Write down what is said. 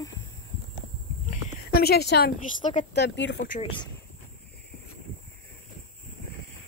Let me check the time. Just look at the beautiful trees.